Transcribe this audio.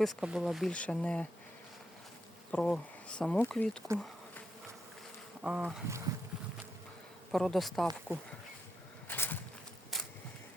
Підписка була більше не про саму квітку, а про доставку.